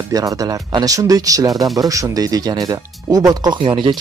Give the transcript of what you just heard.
Berardilar. Ana shunday kishilardan biri shunday degan edi. U botqoq yoniga.